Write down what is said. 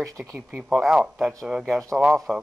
To keep people out. That's against the law, folks.